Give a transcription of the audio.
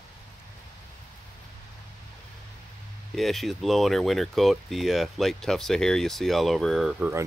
Yeah, she's blowing her winter coat. The light tufts of hair you see all over her